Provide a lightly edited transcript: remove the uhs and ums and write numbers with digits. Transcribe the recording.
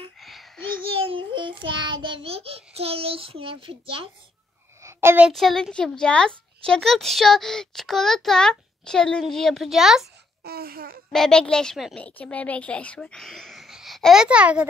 Bugün sizlerle bir challenge yapacağız. Evet, challenge yapacağız. Çakıl çikolata challenge yapacağız. Bebekleşme belki, bebekleşme. Evet arkadaşlar.